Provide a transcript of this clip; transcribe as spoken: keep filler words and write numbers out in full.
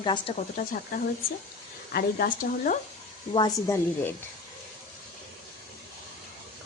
গাছটা কতটা ঝাঁকড়া হয়েছে। আর এই গাছটা হলো ওয়াজিদ আলী রেড।